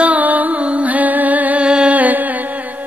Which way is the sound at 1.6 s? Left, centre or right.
Right.